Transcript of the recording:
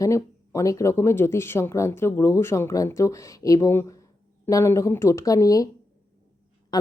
এখানে অনেক রকমের জ্যোতিষ সংক্রান্ত, গ্রহ সংক্রান্ত এবং নানান রকম টোটকা নিয়ে।